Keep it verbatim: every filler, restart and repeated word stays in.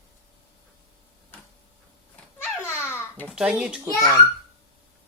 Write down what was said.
Mama! No w czajniczku tam.